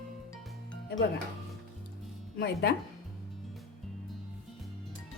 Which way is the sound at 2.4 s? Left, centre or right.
Left.